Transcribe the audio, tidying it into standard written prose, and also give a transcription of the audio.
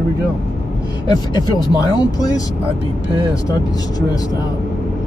Here we go. If it was my own place, I'd be pissed. I'd be stressed out.